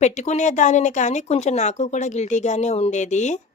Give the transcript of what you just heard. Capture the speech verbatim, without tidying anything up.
పెట్టుకునేదానిని కానీ కొంచెం నాకు కూడా గిల్టీగానే ఉండేది.